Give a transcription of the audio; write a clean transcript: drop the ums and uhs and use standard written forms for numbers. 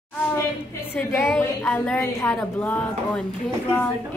Today I learned how to blog on Kidblog.